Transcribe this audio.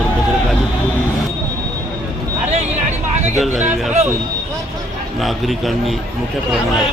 Bhadrakali police हजर झालेले असून नागरिकांनी मोठ्या प्रमाणात.